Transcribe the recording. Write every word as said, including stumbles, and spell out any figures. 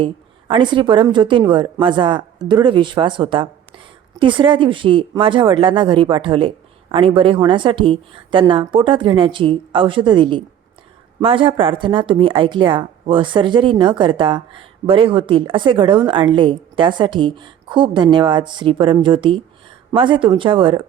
आणि श्री परमज्योतींवर माझा दृढ विश्वास होता. तिसऱ्या दिवशी माझ्या वडिलांना घरी पाठवले आणि बरे होण्यासाठी त्यांना पोटात घेण्याची औषधं दिली. माझ्या प्रार्थना तुम्ही ऐकल्या व सर्जरी न करता बरे होतील असे घडवून आणले, त्यासाठी खूप धन्यवाद श्री परमज्योती. माझे तुमच्यावर.